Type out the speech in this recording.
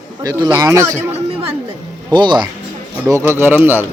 हे तू लहानच आहे. म्हणून मी बांधलंय. हो का? डोकं गरम झालं.